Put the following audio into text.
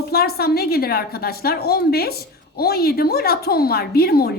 Toplarsam ne gelir arkadaşlar? 15, 17 mol atom var. 1 mol.